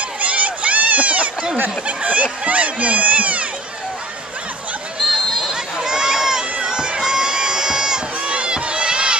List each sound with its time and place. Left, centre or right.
0.2 s a sound: right
1.9 s speech: right
5.0 s crowd: centre
8.2 s crowd: right